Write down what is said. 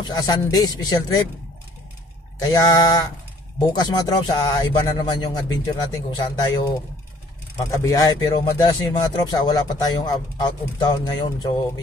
Sunday special trip. Kaya bukas mga trops, iba na naman yung adventure natin kung saan tayo makabiyahe. Pero madalas yung mga trops, wala pa tayong out of town ngayon. So